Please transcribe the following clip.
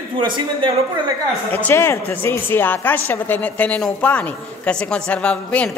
Addirittura si vendevano pure le case. E certo, sì, a cascia tenevano pane che si conservava bene.